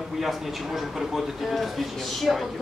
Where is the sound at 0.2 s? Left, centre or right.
Centre.